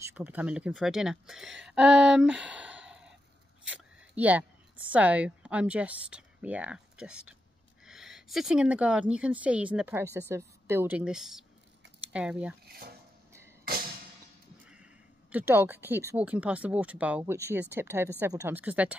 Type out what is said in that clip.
She's probably coming looking for a dinner. Yeah, so I'm just sitting in the garden. You can see he's in the process of building this area. The dog keeps walking past the water bowl, which he has tipped over several times because they're